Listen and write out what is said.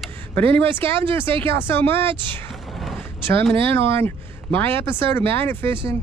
But anyway, scavengers, thank y'all so much chiming in on my episode of magnet fishing.